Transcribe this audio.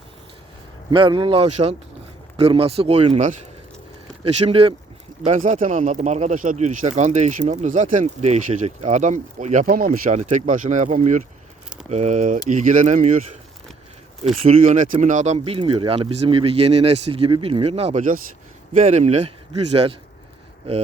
Merino Lavşan kırması koyunlar. Şimdi ben zaten anladım. Arkadaşlar diyor işte kan değişimi yapmıyor. Zaten değişecek. Adam yapamamış yani, tek başına yapamıyor. İlgilenemiyor. Sürü yönetimini adam bilmiyor. Yani bizim gibi yeni nesil gibi bilmiyor. Ne yapacağız? Verimli, güzel.